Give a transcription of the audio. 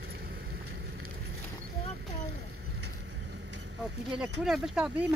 او پیله کونه بلتا بیم.